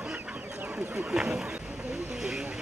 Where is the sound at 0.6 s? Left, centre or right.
Right.